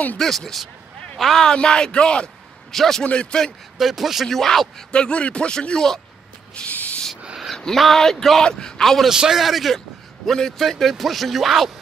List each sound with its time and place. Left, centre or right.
0.2 s speech: centre
1.4 s speech: centre
2.7 s speech: centre
3.0 s a man's voice: centre
3.7 s speech: centre
4.3 s speech: centre
4.9 s a man's voice: left
6.5 s a sound: left
7.5 s a sound: centre
7.8 s speech: centre
8.8 s speech: centre
9.1 s speech: centre
10.2 s speech: centre